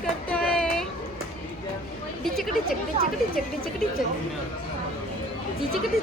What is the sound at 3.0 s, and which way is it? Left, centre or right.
Speech, right.